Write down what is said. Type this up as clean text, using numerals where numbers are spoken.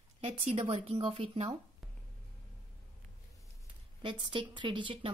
Let's see the working of it now. Let's take 3-digit number.